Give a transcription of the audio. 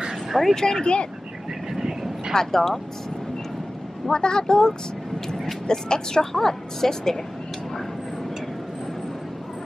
What are you trying to get? Hot dogs? You want the hot dogs? That's extra hot, it says there.